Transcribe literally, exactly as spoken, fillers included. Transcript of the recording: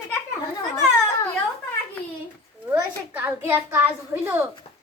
কি অবস্থা নাকি? ওই সে কালকে এক কাজ হইলো।